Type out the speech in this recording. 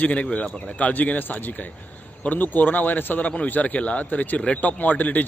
घेणे एक वेगळा प्रकार आहे. काळजी घेणे साहजिक आहे, परंतु कोरोना व्हायरसचा जर आपण विचार केला तर याची rate of mortality.